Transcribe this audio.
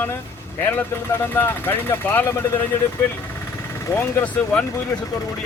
കേരളത്തിൽ നടന്ന കഴിഞ്ഞ പാർലമെന്റ് തെരഞ്ഞെടുപ്പിൽ കോൺഗ്രസ് വൻ ഭൂരിപക്ഷത്തോടുകൂടി.